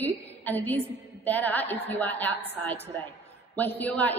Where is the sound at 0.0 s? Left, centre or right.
Centre.